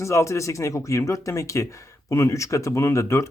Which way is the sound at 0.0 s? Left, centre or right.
Left.